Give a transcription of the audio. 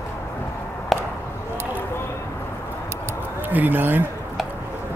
89.